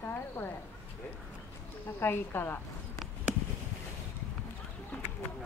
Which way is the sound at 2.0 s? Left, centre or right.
Left.